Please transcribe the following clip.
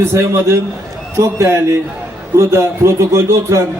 Sayamadığım çok değerli burada protokolde oturan.